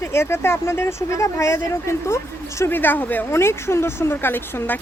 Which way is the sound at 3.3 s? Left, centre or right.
Left.